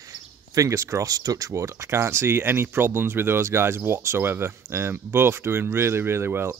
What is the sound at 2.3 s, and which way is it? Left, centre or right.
Speech, right.